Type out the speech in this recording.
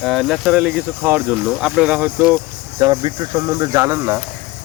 Naturally কিছু খাওয়ার জন্য। আপনারা হয়তো যারা বিটরুট সম্বন্ধে জানেন না,